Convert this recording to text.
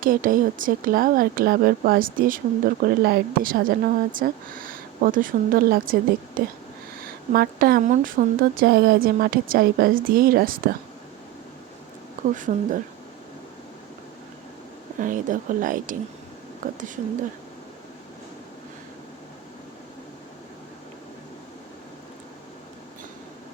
এটাই হচ্ছে ক্লাব, আর ক্লাবের পাশ দিয়ে সুন্দর করে লাইট দিয়ে সাজানো হয়েছে। কত সুন্দর লাগছে দেখতে। মাঠটা এমন সুন্দর জায়গায় যে মাঠের চারিপাশ দিয়েই রাস্তা, খুব সুন্দর। আর এই দেখো লাইটিং কত সুন্দর।